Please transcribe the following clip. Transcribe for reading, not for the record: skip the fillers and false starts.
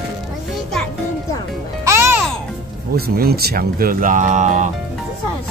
我是小心奖门。哎，为什么用抢的啦？至少。